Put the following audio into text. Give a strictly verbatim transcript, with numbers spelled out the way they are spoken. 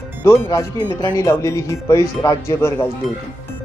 दोन राजकीय मित्रांनी लावलेली ही पैज राज्यभर गाजली होती.